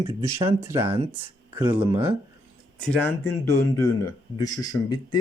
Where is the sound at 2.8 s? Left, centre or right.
Centre.